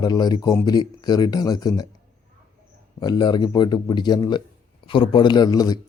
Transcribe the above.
അവിടെയുള്ള ഒരു കൊമ്പിൽ കയറിയിട്ടാണ് നിൽക്കുന്നത്. വല്ല ഇറങ്ങിപ്പോയിട്ട് പിടിക്കാനുള്ള പുറപ്പാടിലാണ് ഉള്ളത്.